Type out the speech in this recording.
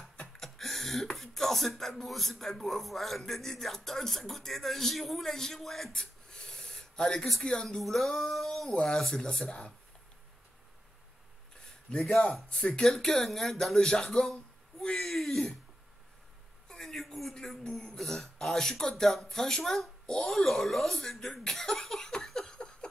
Putain, c'est pas beau, c'est pas beau à voir un Benny Derton à côté d'un Giroud, la girouette. Allez, qu'est-ce qu'il y a en doublon? Ouais, c'est de là, c'est là. Les gars, c'est quelqu'un, hein, dans le jargon. Oui. Mais du goût de le bougre. Ah, je suis content. Franchement, oh là là, c'est un gars.